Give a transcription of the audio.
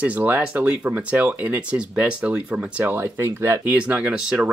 His last Elite from Mattel, and it's his best Elite from Mattel. I think that he is not going to sit around.